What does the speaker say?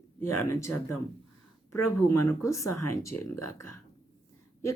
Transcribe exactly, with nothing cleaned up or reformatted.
ధ్యానం చేద్దాం. ప్రభు మనకు సహాయం చేయనుగాక.